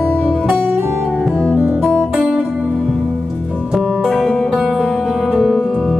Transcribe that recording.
(no speech)